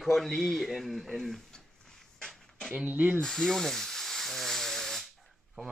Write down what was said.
Kun lige en lille slivning. For.